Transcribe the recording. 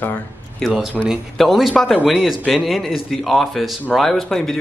He loves Winnie. The only spot that Winnie has been in is the office. Mariah was playing video